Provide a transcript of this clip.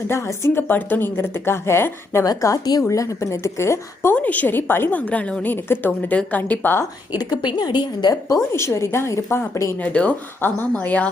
வந்து அசிங்கப்படுத்தணுங்கிறதுக்காக நம்ம கார்த்தியை உள்ள அனுப்புனதுக்கு புவனேஸ்வரி பழி வாங்குறாளோன்னு எனக்கு தோணுது. கண்டிப்பா இதுக்கு பின்னாடி அந்த புவனேஸ்வரி தான் இருப்பா அப்படின்னதும், ஆமா மாயா,